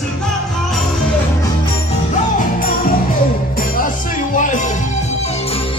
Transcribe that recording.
I see you, wifey.